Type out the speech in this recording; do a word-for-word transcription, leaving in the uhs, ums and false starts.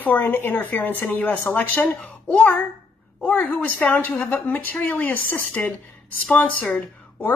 Foreign interference in a U S election, or, or who was found to have materially assisted, sponsored, or